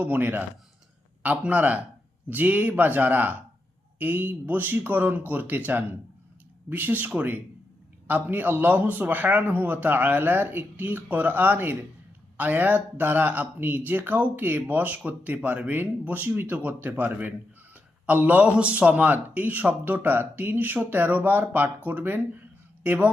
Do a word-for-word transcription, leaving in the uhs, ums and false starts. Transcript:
বোনেরা, আপনারা যে বা যারা এই বশীকরণ করতে চান, বিশেষ করে আপনি আল্লাহ সুবহানাহু ওয়া তাআলার একটি কোরআনের আয়াত দ্বারা আপনি যে কাউকে বশ করতে পারবেন, বশীভূত করতে পারবেন। আল্লাহ সমাদ এই শব্দটা তিনশো তেরো বার পাঠ করবেন এবং।